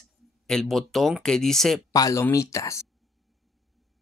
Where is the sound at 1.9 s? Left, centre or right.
Left.